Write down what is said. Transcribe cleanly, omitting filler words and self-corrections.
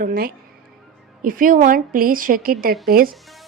ఉన్నాయి. If you want, please check it that page.